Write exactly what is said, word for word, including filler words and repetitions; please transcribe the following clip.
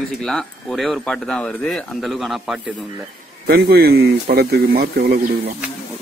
மியூசிக்லாம் ஒரே ஒரு பாட்டு தான் வருது, அந்த அளவுக்கு ஆனால் பாட்டு எதுவும் இல்லை. பெண் குயின் படத்துக்கு மார்க் எவ்வளோ கொடுக்கலாம்?